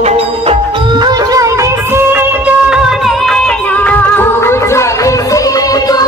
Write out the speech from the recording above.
उज्ज्वल से दो नैना। उज्ज्वल से।